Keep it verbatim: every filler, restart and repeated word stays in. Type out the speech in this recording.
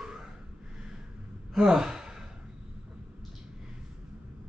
Huh.